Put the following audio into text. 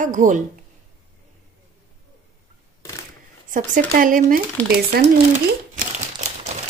घोल। सबसे पहले मैं बेसन लूँगी।